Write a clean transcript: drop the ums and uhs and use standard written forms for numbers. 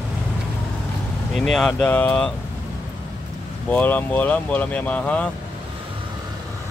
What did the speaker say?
Ini ada bolam-bolam Yamaha.